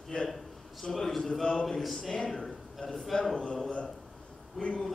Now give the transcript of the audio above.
Yet somebody was developing a standard at the federal level that we move.